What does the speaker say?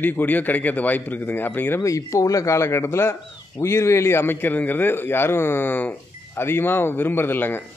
கொடியோ கிடைக்கிறதுக்கு வாய்ப்பு இருக்குதுங்க. அப்படிங்கிறப்ப இப்போ உள்ள காலகட்டத்தில் உயிர்வேலி அமைக்கிறதுங்கிறது யாரும் அதிகமாக விரும்புறது இல்லைங்க.